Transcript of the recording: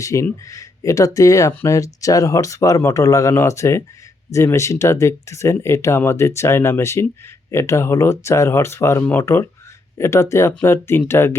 Machine. এটাতে আপনার 4 horse power motor লাগানো আছে। যে মেশিনটা দেখতেছেন এটা আমাদের চায়না মেশিন। এটা হলো 4 horse power motor. এটাতে আপনার তিনটা।